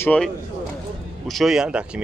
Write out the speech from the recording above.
3 oy, 3 oy yana dokument.